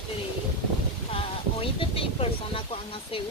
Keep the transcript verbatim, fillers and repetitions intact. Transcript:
Ha oĩ peteĩ persona ko'ág̃a.